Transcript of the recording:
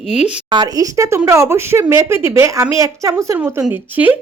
East. আর ইস্টটা তোমরা অবশ্যই মেপে দিবে, আমি 1 চামচের মতন দিচ্ছি।